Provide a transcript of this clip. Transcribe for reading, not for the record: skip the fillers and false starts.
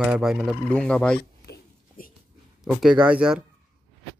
यार भाई, मतलब लूँगा भाई। ओके गाइस यार।